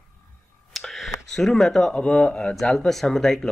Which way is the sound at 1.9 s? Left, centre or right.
Centre.